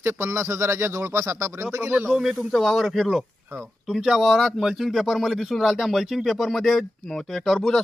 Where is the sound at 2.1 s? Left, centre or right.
Centre.